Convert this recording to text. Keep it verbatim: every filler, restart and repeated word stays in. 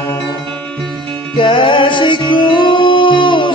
Kasihku.